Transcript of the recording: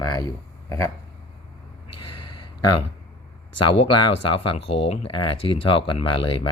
มาอยู่นะครับ อ้าว สาวกลาวสาวฝั่งโขงชื่นชอบกันมาเลยมา